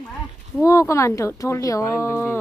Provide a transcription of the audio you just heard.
Wow, có màn trở thô liều.